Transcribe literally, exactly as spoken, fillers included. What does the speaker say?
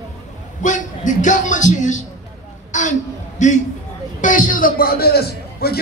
When the government changed and the patients of Barbados were